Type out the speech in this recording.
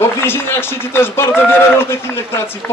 Bo w więzieniach siedzi też bardzo wiele różnych innych nacji.